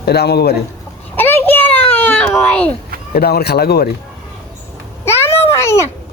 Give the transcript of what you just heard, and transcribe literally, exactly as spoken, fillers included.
এটা আমাকে বাড়ি। এটা কি আর আমার বাড়ি? এটা আমার খালাগো বাড়ি। আমার বাড়ি না।